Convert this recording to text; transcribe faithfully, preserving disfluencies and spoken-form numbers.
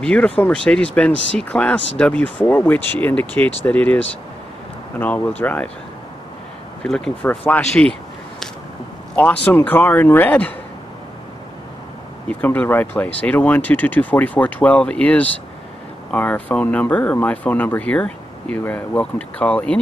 Beautiful Mercedes-Benz C-Class W four, which indicates that it is an all-wheel drive. If you're looking for a flashy, awesome car in red, you've come to the right place. eight oh one, two two two, four four one two is our phone number, or my phone number here. You're uh, welcome to call any.